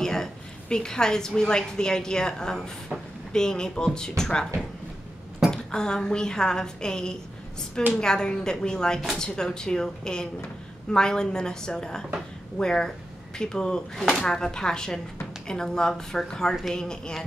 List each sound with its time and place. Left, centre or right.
0.0 s a woman's voice: centre
5.5 s speech: centre
13.9 s speech: centre